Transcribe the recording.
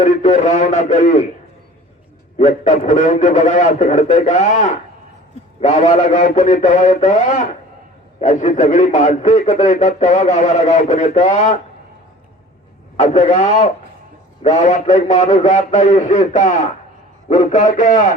तरी तो राव ना करी. एकटा पुढे येऊन ते बघाय, असं घडतंय का? गावाला गाव पण येतं येत, अशी सगळी माणसं एकत्र येतात तेव्हा गावाला गाव पण येत. असं गाव, गावातला एक माणूस जात नाही, विशेषतः गुरसाळकर.